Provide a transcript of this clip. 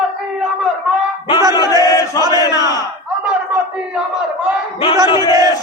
আমার মা। বিধর্মী দেশ হবে না। আমার মাটি আমার মা। বিধর্মী দেশ।